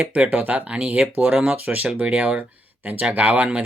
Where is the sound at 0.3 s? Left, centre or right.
Right.